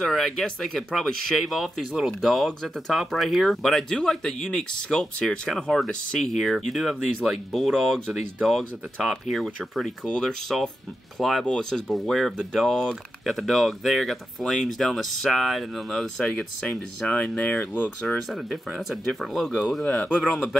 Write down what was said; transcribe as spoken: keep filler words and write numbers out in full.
Or I guess they could probably shave off these little dogs at the top right here. But I do like the unique sculpts here. It's kind of hard to see here. You do have these like bulldogs or these dogs at the top here, which are pretty cool. They're soft and pliable. It says beware of the dog. Got the dog there. Got the flames down the side, and then on the other side you get the same design there. It looks, or is that a different? That's a different logo. Look at that. Flip it on the back.